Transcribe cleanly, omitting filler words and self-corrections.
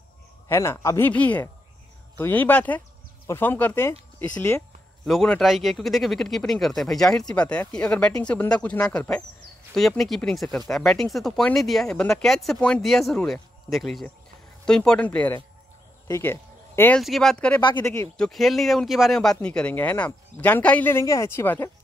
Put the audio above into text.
है ना, अभी भी है। तो यही बात है, परफॉर्म करते हैं इसलिए लोगों ने ट्राई किया, क्योंकि देखिए विकेट कीपरिंग करते हैं भाई, जाहिर सी बात है कि अगर बैटिंग से बंदा कुछ ना कर पाए तो ये अपनी कीपरिंग से करता है। बैटिंग से तो पॉइंट नहीं दिया है बंदा, कैच से पॉइंट दिया ज़रूर है, देख लीजिए, तो इंपॉर्टेंट प्लेयर है, ठीक है। एएल्स की बात करें, बाकी देखिए जो खेल नहीं रहे उनके बारे में बात नहीं करेंगे, है ना, जानकारी ले लेंगे, अच्छी बात है।